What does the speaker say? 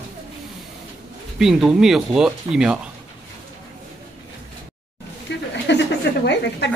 病毒灭活疫苗。就是我也没看。